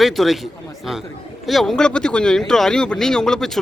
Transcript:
துறைக்கு. ஐயா, உங்களை பற்றி கொஞ்சம் இன்ட்ரோ அறிமுகம், நீங்கள் உங்களை பற்றி.